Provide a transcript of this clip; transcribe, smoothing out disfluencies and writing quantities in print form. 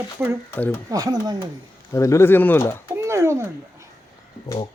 എപ്പോഴും തരും. ആനന്ദം കഴിയും. അത് വലിയ വലിയ സീനൊന്നുമില്ല. ഒന്നുമില്ല, ഒന്നുമില്ല. ഓക്കെ.